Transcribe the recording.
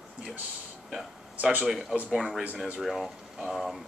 Yes. Yeah. So actually, I was born and raised in Israel.